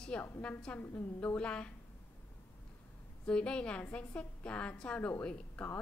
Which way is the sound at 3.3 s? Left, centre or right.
Centre.